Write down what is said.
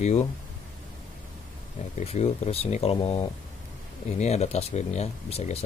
Ya, preview. Terus ini kalau mau ini ada touchscreen-nya, bisa geser.